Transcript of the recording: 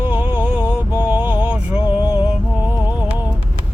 Божому.